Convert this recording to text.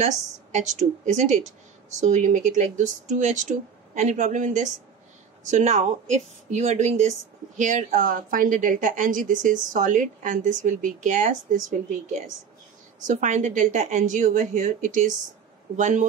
Plus H2, isn't it? So you make it like this, 2H2. Any problem in this? So now if you are doing this here, find the delta Ng. This is solid and this will be gas, this will be gas. So find the delta Ng over here. It is 1 mole.